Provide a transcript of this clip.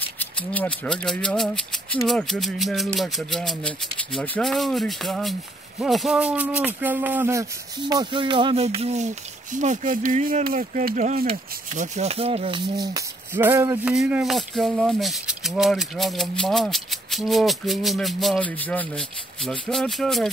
Vachagaya, lakadine lakadane, lakaurikan, vafaulu kalane, makayane du, makadine lakadane, lakaharamu, levedine vakalane, variharama, vokalune malijane, lakatara.